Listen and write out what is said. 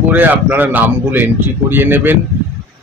করে আপনারা নামগুলো এন্ট্রি করিয়ে নেবেন।